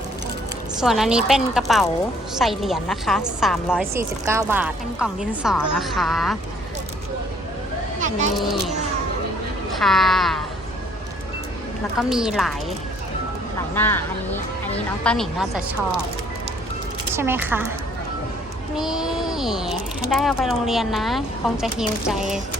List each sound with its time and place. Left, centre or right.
0.8 s a woman's voice: centre
7.9 s a sound: right
9.7 s a woman's voice: centre
11.9 s a woman's voice: centre
13.7 s speech: centre
15.0 s a woman's voice: centre
17.2 s a woman's voice: centre
18.8 s a woman's voice: centre